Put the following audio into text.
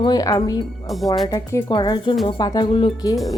আমি বড়াটাকে করার জন্য পাতাগুলোকে